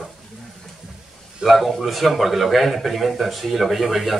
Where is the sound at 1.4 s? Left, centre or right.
Centre.